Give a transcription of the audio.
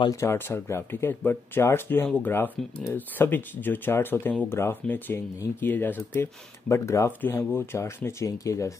All charts are graph, ठीक है। But charts जो हैं वो ग्राफ, सभी जो चार्ट्स होते हैं वो ग्राफ में चेंज नहीं किए जा सकते, बट ग्राफ जो है वो चार्ट्स में चेंज किए जा सकते।